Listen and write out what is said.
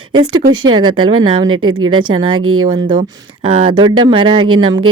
ಎಷ್ಟು ಖುಷಿ ಆಗತ್ತಲ್ವ, ನಾವು ನೆಟ್ಟಿದ ಗಿಡ ಚೆನ್ನಾಗಿ ಒಂದು ದೊಡ್ಡ ಮರ ಆಗಿ ನಮಗೆ.